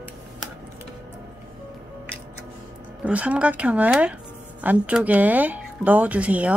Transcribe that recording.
이 삼각형을 안쪽에 넣어주세요.